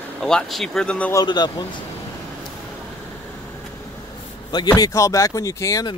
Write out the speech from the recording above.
A lot cheaper than the loaded up ones. But give me a call back when you can, and